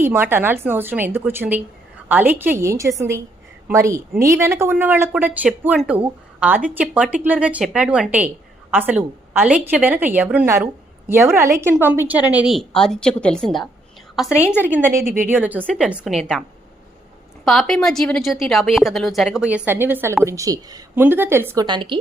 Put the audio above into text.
ఈ మాట అనాల్సిన అవసరం ఎందుకు వచ్చింది? అలేఖ్య ఏం చేసింది? మరి నీ వెనక ఉన్న వాళ్ళకు కూడా చెప్పు అంటూ ఆదిత్య పర్టికులర్గా చెప్పాడు అంటే అసలు అలేఖ్య వెనక ఎవరున్నారు, ఎవరు అలేఖ్యను పంపించారనేది ఆదిత్యకు తెలిసిందా? అసలు ఏం జరిగిందనేది వీడియోలో చూసి తెలుసుకునేద్దాం. పాపే మా జీవనజ్యోతి రాబోయే కథలో జరగబోయే సన్నివేశాల గురించి ముందుగా తెలుసుకోవటానికి.